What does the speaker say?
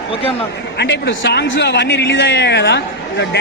Okay అన్న. అంటే ఇప్పుడు సాంగ్స్ అవన్నీ రిలీజ్ అయ్యాయి కదా.